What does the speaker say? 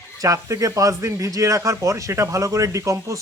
4 থেকে 5 দিন ভিজিয়ে রাখার পর সেটা ভালো করে ডিকম্পোজ।